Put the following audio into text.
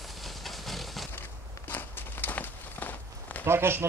Також ми